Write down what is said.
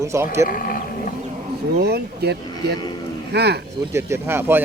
027 0775 0775พ่อ